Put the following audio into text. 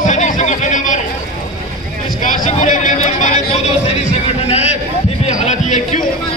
सैनिक संगठन है हमारे इस काशीपुर एरिया में, हमारे दो दो सैनिक संगठन है, फिर भी हालत ये क्यों?